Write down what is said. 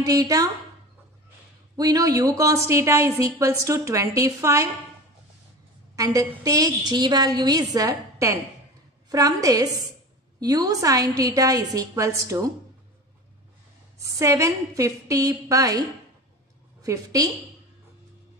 Theta. We know u cos theta is equals to 25 and take g value is 10. From this, u sin theta is equals to 750 by 50.